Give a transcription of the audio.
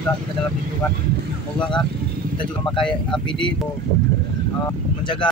Kita dalam lindungan Allah kan. Kita juga memakai APD untuk menjaga.